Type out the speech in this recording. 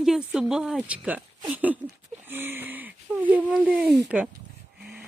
Я собачка. Моя маленька.